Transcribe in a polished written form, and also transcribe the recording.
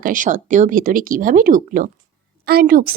সত্ত্বেও ভেতরে কিভাবে ঢুকলো? আর ঢুকছে।